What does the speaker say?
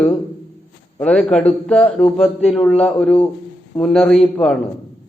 വളരെ കടുത്ത രൂപത്തിലുള്ള ഒരു മുന്നറിയിപ്പാണ്.